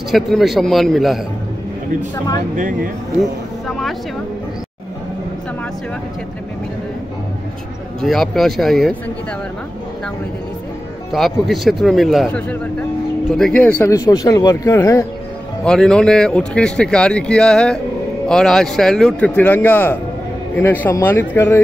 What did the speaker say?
क्षेत्र में सम्मान मिला है? अभी सम्मान देंगे। समाज सेवा के क्षेत्र में मिल रहा है। जी, आप कहाँ से आई हैं? संगीता वर्मा, नांगलोई दिल्ली से। तो आपको किस क्षेत्र में मिल रहा है? Social worker. तो देखिए, सभी सोशल वर्कर हैं और इन्होंने उत्कृष्ट कार्य किया है और आज सैल्यूट तिरंगा इन्हें सम्मानित कर रही।